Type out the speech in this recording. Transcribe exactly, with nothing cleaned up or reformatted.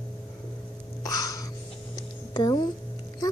Boom.